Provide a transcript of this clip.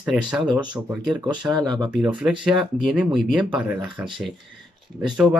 Estresados o cualquier cosa, la papiroflexia viene muy bien para relajarse. Esto va.